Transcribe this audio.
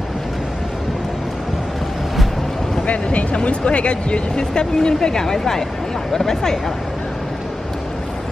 Tá vendo, gente? É muito escorregadio, é difícil até pro menino pegar, mas vai. Vamos lá, agora vai sair, olha lá.